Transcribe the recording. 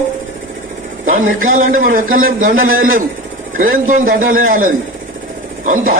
దాన్ని ఎక్కాలంటే మనం ఎక్కలేం, దండలేయలేం, క్రేన్తో దండలేయాలి. అది అంత.